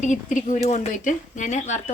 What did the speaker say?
ഇത്തിരി കുരു കൊണ്ടുപോയിട്ട് ഞാൻ വറുത്ത്.